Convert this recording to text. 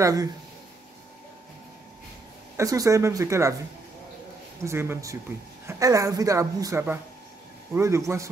A vu? Est-ce que vous savez même ce qu'elle a vu? Vous serez même surpris. Elle est arrivée dans la brousse là-bas. Au lieu de voir son